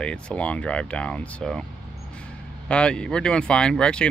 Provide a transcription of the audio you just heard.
It's a long drive down, so we're doing fine. We're actually